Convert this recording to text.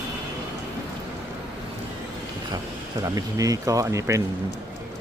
ครับสนามบินที่นี่ก็อันนี้เป็น